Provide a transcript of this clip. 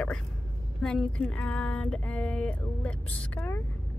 Then you can add a lip scar.